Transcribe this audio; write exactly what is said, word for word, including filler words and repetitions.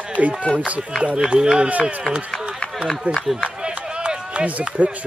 eight points if you got it here and six points. And I'm thinking, he's a pitcher.